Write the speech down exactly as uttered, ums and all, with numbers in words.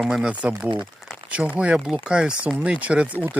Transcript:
Мене забув? Чого я блукаю сумний через ути?